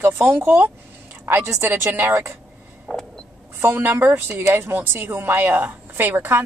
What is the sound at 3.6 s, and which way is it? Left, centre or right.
A woman's voice, right.